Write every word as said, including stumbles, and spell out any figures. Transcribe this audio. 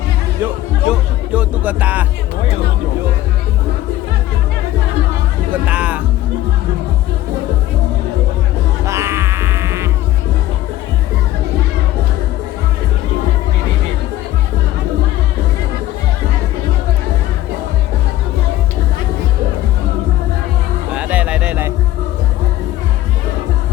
โยโยโยตุ๊กตา โอ้ยยังลุ้นอยู่ โย ตุ๊กตา อ่า พี่พี่พี่ อ่าได้อะไรได้อะไร